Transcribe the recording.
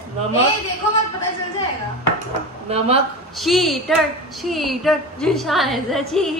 नमक। देखो मत, पता चल जाएगा। नमक। Cheater, cheater, Zeeshan is a cheater.